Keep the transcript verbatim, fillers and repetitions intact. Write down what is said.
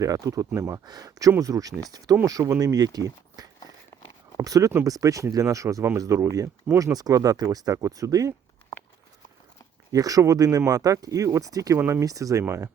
А тут от нема. В чому зручність? В тому, що вони м'які, абсолютно безпечні для нашого з вами здоров'я. Можна складати ось так от сюди, якщо води нема, так, і от стільки вона місця займає.